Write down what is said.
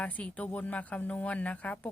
4 ตัวบนมาคำนวณนะคะ